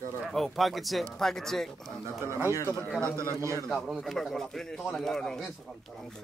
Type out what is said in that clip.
Oh, pocket check, pocket check. Andate a la mierda, andate a la mierda. Cabrón, que me con la pistola en la cabeza.